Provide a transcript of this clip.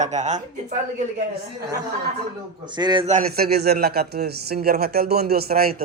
का? ते चालू गेलं काय? सिरियस झाले सगळेजण का. तू सिंगर होत्याला 2 दिवस राहत.